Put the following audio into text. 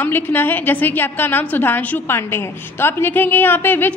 लिखना है, जैसे कि आपका नाम सुधांशु पांडे है तो आप लिखेंगे यहाँ पे विच।